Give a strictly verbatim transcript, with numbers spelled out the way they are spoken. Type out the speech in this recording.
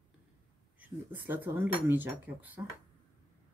Şunu ıslatalım, durmayacak yoksa.